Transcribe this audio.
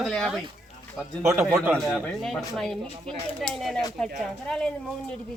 Photo photo అంటే. నేను మా ఎమ్మికి పింఛన్ రాయినా 10 సంవత్సరాలైంది మూడు.